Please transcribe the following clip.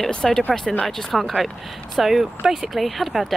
It was so depressing that I just can't cope. So basically, had a bad day.